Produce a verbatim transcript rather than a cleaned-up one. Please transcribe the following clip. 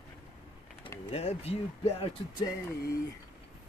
I love you better today.